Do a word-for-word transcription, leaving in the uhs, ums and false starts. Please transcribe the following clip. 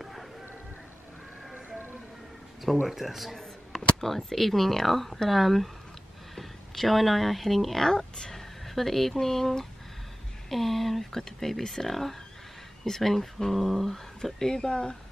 It's my work desk. Well, it's the evening now, but um, Joe and I are heading out for the evening, and we've got the babysitter. He's waiting for the Uber.